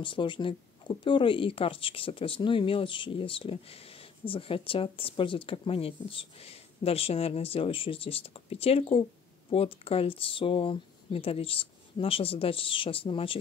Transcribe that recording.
Сложные купюры и карточки, соответственно, ну и мелочи, если захотят использовать как монетницу. Дальше я, наверное, сделаю еще здесь такую петельку под кольцо металлическое. Наша задача сейчас намочить.